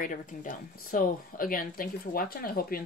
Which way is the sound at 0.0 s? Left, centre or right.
Left.